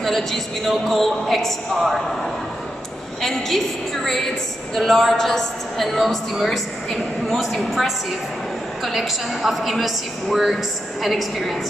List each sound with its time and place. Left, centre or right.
0.0 s a man's voice: centre
3.2 s a woman's voice: centre